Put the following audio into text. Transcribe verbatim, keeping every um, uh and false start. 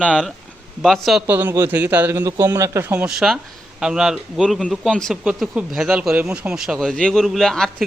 আপনার বাচ্চা উৎপাদন করে থাকি, তাদের কিন্তু কমন একটা সমস্যা, আপনার গরু কিন্তু কনসেপ্ট করতে খুব ভেজাল করে এবং সমস্যা করে। যে গরুগুলো আর্থিক।